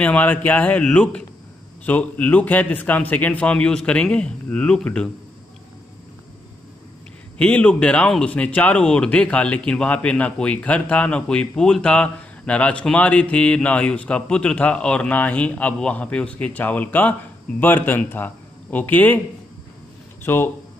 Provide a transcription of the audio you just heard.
हमारा क्या है? Look. So look है तो इसका हम second form use करेंगे, looked. He looked around, उसने चारों ओर देखा, लेकिन वहां पे ना कोई घर था, ना कोई पूल था, ना राजकुमारी थी, ना ही उसका पुत्र था और ना ही अब वहां पे उसके चावल का बर्तन था। Okay, सो।